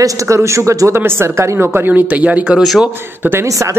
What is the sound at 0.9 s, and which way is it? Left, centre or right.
Speech, right.